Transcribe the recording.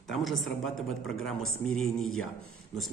Там уже срабатывает программа смирения. Но